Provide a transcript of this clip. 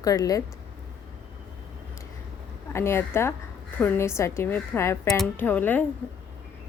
उकडलेत. आणि आता फोडणीसाठी मी fry pan ठेवलं आहे.